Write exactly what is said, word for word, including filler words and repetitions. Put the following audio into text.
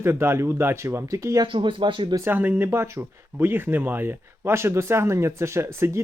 Далі, удачі вам. Тільки я чогось ваших досягнень не бачу, бо їх немає. Ваше досягнення — це ще сидіти.